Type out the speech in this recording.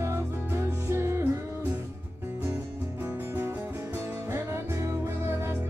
And new shoes. And I knew with the last.